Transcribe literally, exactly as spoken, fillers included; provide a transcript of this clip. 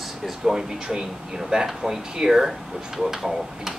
Is going between, you know, that point here, which we'll call B.